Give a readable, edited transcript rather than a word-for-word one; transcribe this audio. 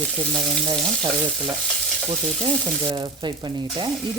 வச்சுருந்த வெங்காயம், கருவேப்பிலை போட்டுக்கிட்டு கொஞ்சம் ஃப்ரை பண்ணிக்கிட்டேன். இது.